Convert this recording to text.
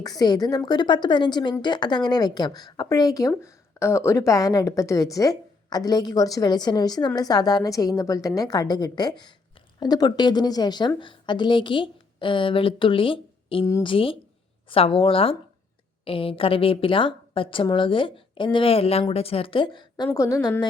Mix ചെയ്ത് നമുക്കൊരു 10-15 minute അതങ്ങനെ വെക്കാം. അപ്പോഴേക്കും ഒരു പാൻ അടുപ്പത്ത് വെച്ച് അതിലേക്ക് കുറച്ച് വെളിച്ചെണ്ണ ഒഴിച്ച് നമ്മൾ സാധാരണ ചെയ്യുന്ന പോലെ തന്നെ കടുകിട്ട് അത് പൊട്ടിയതിന് ശേഷം അതിലേക്ക് വെളുത്തുള്ളി, ഇഞ്ചി, സവോള, കറിവേപ്പില, പച്ചമുളക് എന്നിവയെല്ലാം കൂടെ ചേർത്ത് നമുക്കൊന്ന് നന്നായി.